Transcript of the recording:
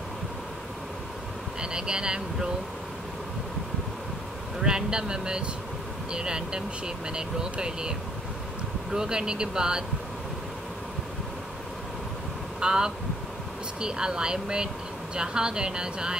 And again I am draw random image, ये random shape मैंने draw कर लिए। ड्रॉ करने के बाद आप उसकी अलाइनमेंट जहाँ करना चाहें।